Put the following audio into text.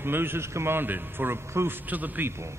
Moses commanded, for a proof to the people.